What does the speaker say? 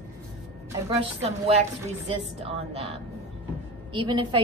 I brushed some wax resist on them. Even if I